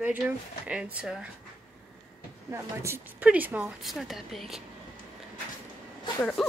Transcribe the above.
Bedroom, and it's not much. It's pretty small. It's not that big. But ooh.